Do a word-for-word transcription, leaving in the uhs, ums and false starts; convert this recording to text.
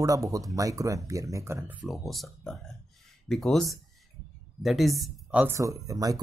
थोड़ा बहुत micro ampere में करंट फ्लो हो सकता है, because that is also micro.